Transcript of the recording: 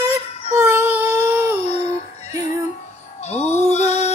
Roll him over.